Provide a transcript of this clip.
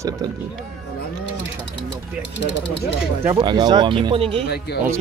Você tá doido. Pagar o homem, né? Ninguém. Olha os